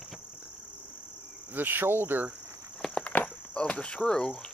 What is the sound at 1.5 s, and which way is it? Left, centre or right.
Speech, right.